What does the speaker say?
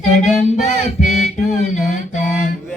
कडंबा पेटू नका.